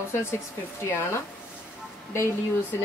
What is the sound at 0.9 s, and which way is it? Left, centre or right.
Speech, left.